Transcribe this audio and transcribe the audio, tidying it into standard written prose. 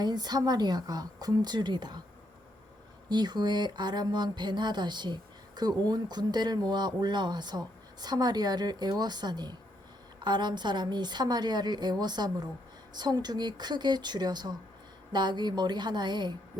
사마리아가 굶주리다. 이후에 아람 왕 벤하닷이 그 온 군대를 모아 올라와서 사마리아를 에워싸니 아람 사람이 사마리아를 에워싸므로 성중이 크게 줄여서 나귀 머리 하나에.